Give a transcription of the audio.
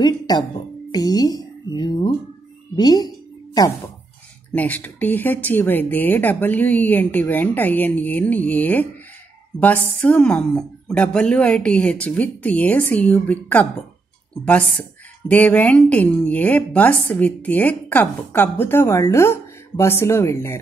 Tub, TUB tub. Next THEY they, WENT went, IN in, a bus mum, WITH with, A CUB cub bus. They went in a bus with a cub. కబ్బుతో వాళ్ళు బస్సులో వెళ్ళారు.